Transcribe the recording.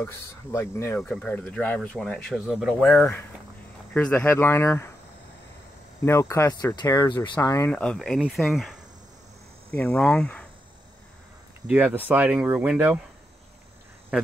Looks like new compared to the driver's one. It shows a little bit of wear. Here's the headliner. No cuts or tears or sign of anything being wrong. Do you have the sliding rear window? Now